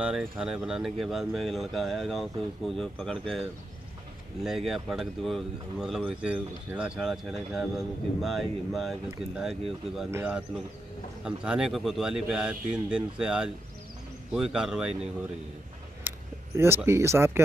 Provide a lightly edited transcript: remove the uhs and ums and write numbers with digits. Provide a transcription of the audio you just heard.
रहे खाने बनाने के बाद में एक लड़का आया गांव से, उसको जो पकड़ के ले गया, पटक मतलब ऐसे छेड़ा छाड़ा छेड़ा छाड़ा, उसकी माँ आई, माँ आई के चिल्लाया कि उसके बाद में आज लोग हम थाने को कोतवाली पे आए, 3 दिन से आज कोई कार्रवाई नहीं हो रही है। एसपी साहब क्या?